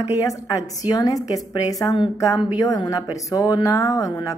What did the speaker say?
Aquellas acciones que expresan un cambio en una persona o en una